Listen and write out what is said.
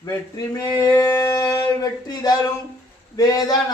வெற்றி மேல் வெற்றி தரும் வேத.